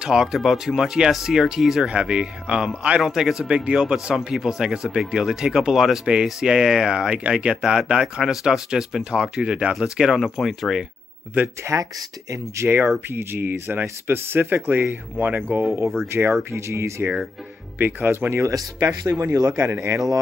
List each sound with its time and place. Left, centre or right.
0.0 s speech: centre
1.9 s speech: centre
11.4 s speech: right
12.6 s speech: right
15.8 s speech: centre
16.1 s speech: right
17.7 s speech: right
18.5 s speech: right
19.6 s speech: right